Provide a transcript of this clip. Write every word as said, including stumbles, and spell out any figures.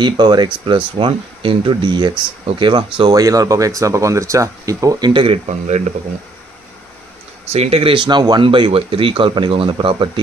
E power x plus one into dx, ஓகேவா? So ஒய்எல்லாம் ஒரு பக்கம், எக்ஸ் பக்கம் வந்துருச்சா? இப்போது இன்டெகிரேட் பண்ணணும் ரெண்டு பக்கமும். So இன்டெகிரேஷனாக one by Y, recall பண்ணிக்கோங்க அந்த ப்ராப்பர்ட்டி.